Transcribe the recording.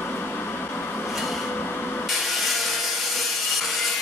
(no speech)